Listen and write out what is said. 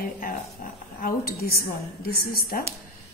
Out this one. This is the